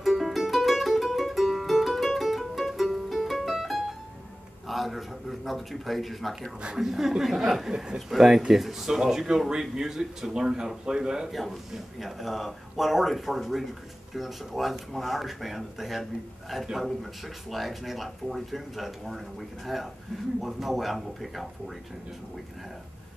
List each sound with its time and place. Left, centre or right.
0.0 s music: centre
4.6 s a sound: centre
6.8 s speech: centre
8.1 s speech: centre
11.3 s speech: centre